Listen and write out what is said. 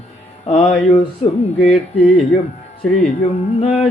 ആയുസ്സും കീർത്തിയും ശ്രീയും.